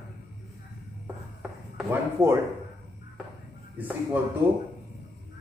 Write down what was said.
1/4 is equal to